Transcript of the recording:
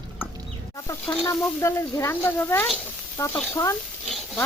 যতক্ষণ না মুগ ডালের ঘ্রাণ বেরোবে ততক্ষণ।